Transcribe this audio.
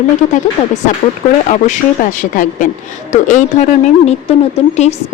লেগে থাকে তবে সাপোর্ট করে অবশ্যই পাশে থাকবেন। তো এই ধরনের নিত্য নতুন টিপস।